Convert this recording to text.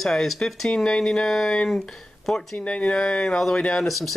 High as $15.99, $14.99, all the way down to some